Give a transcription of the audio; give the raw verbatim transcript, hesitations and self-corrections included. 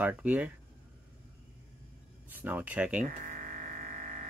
Hardware. It's now checking.